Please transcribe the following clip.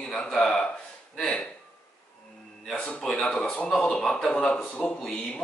なんかね、安っぽいなとか、そんなこと全くなく、すごくいいも